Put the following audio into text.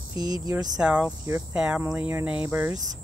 Feed yourself, your family, your neighbors.